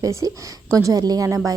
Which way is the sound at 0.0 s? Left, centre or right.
Right.